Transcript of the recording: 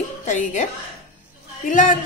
ಕೈಗೆ. ಇಲ್ಲ.